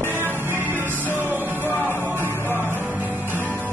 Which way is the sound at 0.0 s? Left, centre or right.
Right.